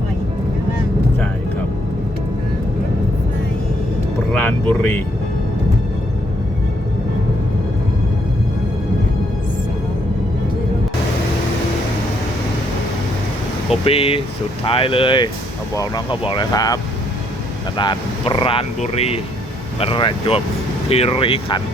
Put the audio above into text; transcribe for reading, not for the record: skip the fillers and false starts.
ข้างล่าง ใช่ครับ ทางรถไฟ ปราณบุรี 2 กิโล โกปีสุดท้ายเลยเขาบอกน้องเขาบอกเลยครับ ตลาดปราณบุรี ประจวบคีรีขันธ์